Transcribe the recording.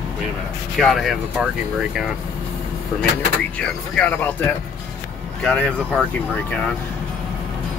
Wait a minute. Gotta have the parking brake on for manual regen. Forgot about that. Gotta have the parking brake on.